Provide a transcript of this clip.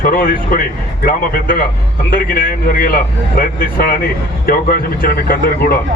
చొరవ తీసుకొని గ్రామ పెద్దగా అందరికీ న్యాయం జరిగేలా ప్రయత్నిస్తానని ఈ అవకాశం ఇచ్చిన మీకు అందరికీ కూడా.